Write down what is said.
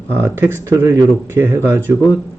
텍스트를 이렇게 해가지고.